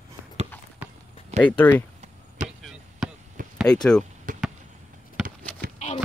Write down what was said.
8-3. 8-2.